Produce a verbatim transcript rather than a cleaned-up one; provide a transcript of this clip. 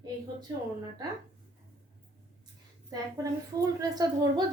এই হচ্ছে ওড়নাটা। তো এখন আমি ফুল ড্রেসটা ধরবো।